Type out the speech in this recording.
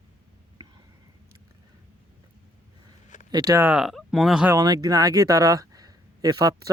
এটা মনে হয় অনেক দিন আগে তারা এই ফাঁদটা।